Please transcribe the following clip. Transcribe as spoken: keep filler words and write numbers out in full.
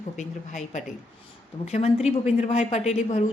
ભૂપેન્દ્રભાઈ પટેલ. તો મુખ્યમંત્રી ભૂપેન્દ્રભાઈ પટેલે ભરૂચ.